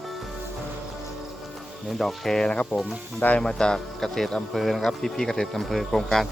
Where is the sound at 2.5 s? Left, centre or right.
Left.